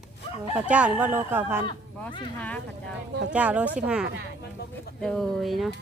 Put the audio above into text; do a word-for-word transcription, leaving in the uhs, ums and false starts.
โอ้ข้าวเจ้านี่ว่าโลเก้าพัน บอสิบห้าค่ะเจ้า ข้าวเจ้าโลสิบห้า โดยเนาะ